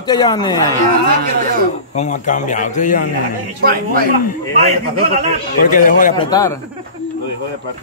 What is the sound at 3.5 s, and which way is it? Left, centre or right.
Speech, right.